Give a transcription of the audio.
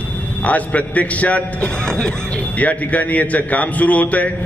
आज प्रत्यक्षात या ठिकाणी याचं काम सुरू होत आहे.